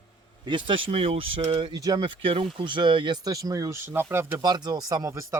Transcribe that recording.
Jesteśmy już, idziemy w kierunku, że jesteśmy już naprawdę bardzo samowystarczalni.